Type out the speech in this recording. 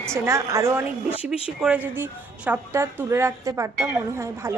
না, আরও অনেক বেশি বেশি করে যদি সবটা তুলে রাখতে পারতাম মনে হয় ভালো।